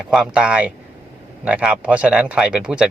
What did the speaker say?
ความตาย นะครับ เพราะฉะนั้นใครเป็นผู้จัด